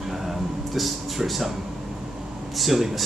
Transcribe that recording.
Just through some silly mistake.